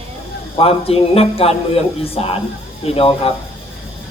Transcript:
ความจริงนักการเมืองอีสานพี่น้องครับ